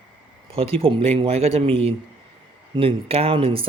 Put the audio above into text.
เพราะที่ผมเล็งไว้ก็จะมี 1913